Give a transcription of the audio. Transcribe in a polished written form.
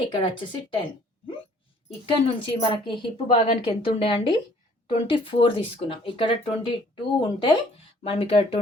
ఇక్కడ వచ్చేసి 10. ఇక్కడ నుంచి మనకి హిప్ భాగానికి ఎంత ఉండే అండి? 24 తీసుకున్నాం. ఇక్కడ 22 ఉంటే మనం ఇక్కడ.